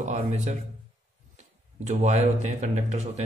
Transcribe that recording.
Armature जो wire होते हैं, कंडक्टर्स होते हैं।